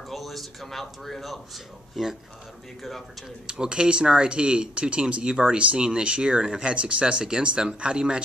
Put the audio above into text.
Our goal is to come out 3-0, so it'll be a good opportunity. Well, Case and RIT, two teams that you've already seen this year and have had success against them. How do you match